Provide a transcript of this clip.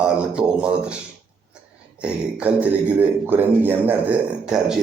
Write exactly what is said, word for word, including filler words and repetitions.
Ağırlıklı olmalıdır. E, kaliteli granül yemler de tercih.